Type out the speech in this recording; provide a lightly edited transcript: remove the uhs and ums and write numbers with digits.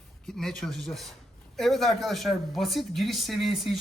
Gitmeye çalışacağız. Evet arkadaşlar, basit giriş seviyesi.